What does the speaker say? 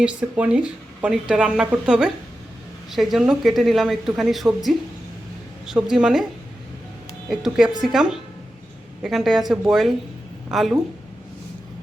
এসছে পনির, পনিরটা রান্না করতে হবে, সেই জন্য কেটে নিলাম একটুখানি সবজি। সবজি মানে একটু ক্যাপসিকাম, এখানটায় আছে বয়েল আলু।